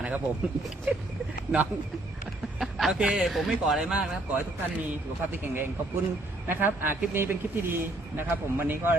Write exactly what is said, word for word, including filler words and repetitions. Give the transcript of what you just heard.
นะครับผม น้อง โอเค ผมไม่ขออะไรมากนะครับ ขอให้ทุกท่านมีสุขภาพที่แข็งแรง ขอบคุณนะครับอ่าคลิปนี้เป็นคลิปที่ดีนะครับ ผมวันนี้ก็